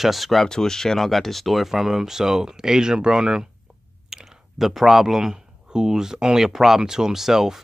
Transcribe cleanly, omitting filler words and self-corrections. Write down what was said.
Subscribe to his channel. I got this story from him. So Adrien Broner, the problem, who's only a problem to himself.